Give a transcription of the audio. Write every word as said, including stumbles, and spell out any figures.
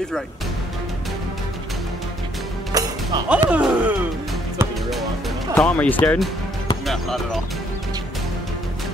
He's right. Oh! It's about to get real awkward. Tom, are you scared? No, not at all.